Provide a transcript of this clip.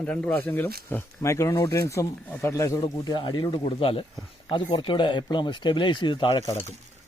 രണ്ട് പ്രാവശ്യമെങ്കിലും മൈക്രോ ന്യൂട്രിയൻസും ഫെർട്ടിലൈസറോട് കൂട്ടി അടിയിലോട്ട് കൊടുത്താൽ അത് കുറച്ചുകൂടെ എപ്പോഴും സ്റ്റെബിലൈസ് ചെയ്ത് താഴെ കിടക്കും.